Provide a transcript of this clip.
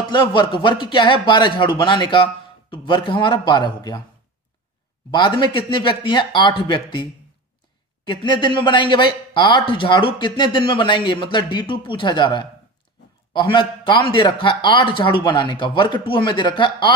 मतलब work, work क्या है? 12 झाड़ू बनाने का, तो वर्क हमारा 12 हो गया। बाद में कितने व्यक्ति हैं? 8 व्यक्ति। कितने दिन में बनाएंगे भाई? 8 झाड़ू कितने दिन में बनाएंगे, मतलब D2 पूछा जा रहा है और हमें काम दे रखा है 8 झाड़ू बनाने का। वर्क 2 हमें दे रखा है।